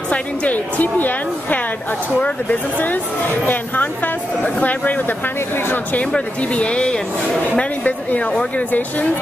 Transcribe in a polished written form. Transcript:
Exciting day. TPN had a tour of the businesses, and HonFest collaborated with the Pontiac Regional Chamber, the DBA, and many business, organizations.